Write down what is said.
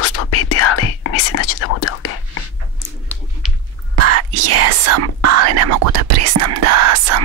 Biti, ali mislim da će da bude okej. Pa jesam, ali ne mogu da priznam da sam.